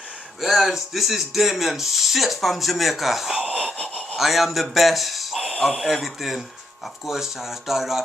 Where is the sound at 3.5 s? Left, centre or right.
Centre.